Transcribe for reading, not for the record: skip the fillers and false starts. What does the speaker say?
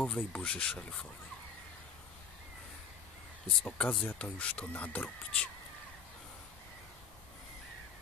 Burzy szelfowej. Jest okazja to już to nadrobić.